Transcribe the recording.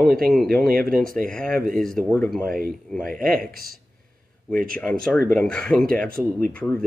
The only evidence they have is the word of my ex, which I'm sorry, but I'm going to absolutely prove.